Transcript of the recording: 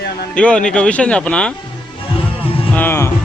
ఇగో నీకు విషయం చెప్పనా?